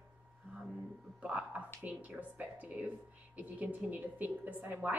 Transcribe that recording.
But I think irrespective, if you continue to think the same way,